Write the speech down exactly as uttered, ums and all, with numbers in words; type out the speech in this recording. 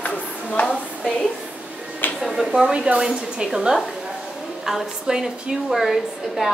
It's a small space, so before we go in to take a look, I'll explain a few words about.